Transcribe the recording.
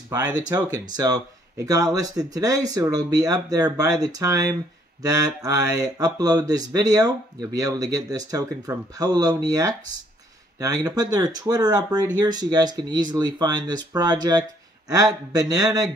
Buy the token. So it got listed today, so it'll be up there by the time that I upload this video. You'll be able to get this token from Poloniex. Now I'm going to put their Twitter up right here so you guys can easily find this project at Banana.